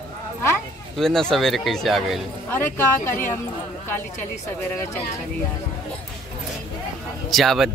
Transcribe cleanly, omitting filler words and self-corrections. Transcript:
हाँ? तू इतना सवेरे कैसे आ गई? अरे का करी, हम काली चली सवेरे में चल चली आज। चावत।